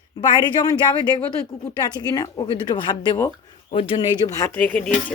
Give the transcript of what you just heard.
বাইরে যখন যাবে দেখবো তো ওই কুকুরটা আছে কি না, ওকে দুটো ভাত দেবো। ওর জন্য এই যে ভাত রেখে দিয়েছি।